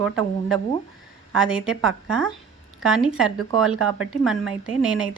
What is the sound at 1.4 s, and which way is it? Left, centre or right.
A woman's voice, centre.